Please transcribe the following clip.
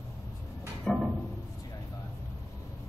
It's 295.